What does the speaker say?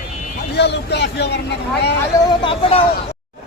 খালিয়া লোকটা আসিয়া পারেন না তোমরা।